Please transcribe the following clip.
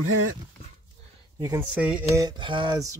Here you can see it has